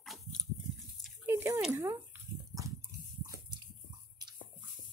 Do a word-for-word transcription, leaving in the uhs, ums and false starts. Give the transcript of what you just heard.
What are you doing, huh?